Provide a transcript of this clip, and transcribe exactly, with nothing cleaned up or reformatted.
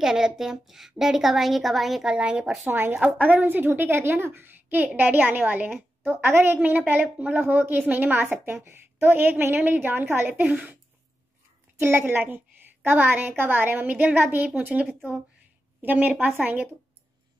कहने लगते हैं, डैडी कब आएंगे, कब आएंगे, कल आएंगे, परसों आएंगे। अब अगर उनसे झूठे कह दिया ना कि डैडी आने वाले हैं, तो अगर एक महीना पहले मतलब हो कि इस महीने में आ सकते हैं, तो एक महीने में मेरी जान खा लेते हैं चिल्ला चिल्ला के, कब आ रहे हैं, कब आ रहे हैं मम्मी, दिन रात यही पूछेंगे फिर तो जब मेरे पास आएंगे तो।